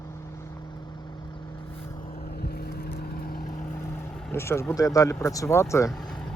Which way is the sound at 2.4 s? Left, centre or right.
Left.